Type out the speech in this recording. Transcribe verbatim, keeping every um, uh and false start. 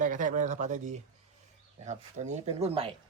แรงกระแทกแรงสัมผัสได้ดี นะครับ ตัวนี้เป็นรุ่นใหม่